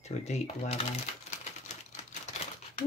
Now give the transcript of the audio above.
To a deep level.